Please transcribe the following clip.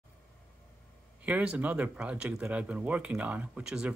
Here is another project that I've been working on, which is a